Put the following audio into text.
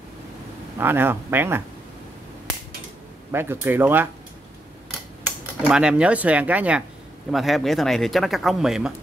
Đó này không, bén nè, bén cực kỳ luôn á. Nhưng mà anh em nhớ xoay cái nha. Nhưng mà theo em nghĩ thằng này thì chắc nó cắt ống mềm á.